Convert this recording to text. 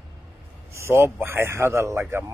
Soo baxay hadal lagama.